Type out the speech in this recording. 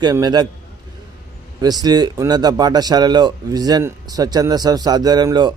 Medak Wesley ఉన్నత పాఠశాలలో vision స్వచ్ఛంద సంస్థ ఆధ్వర్యంలో.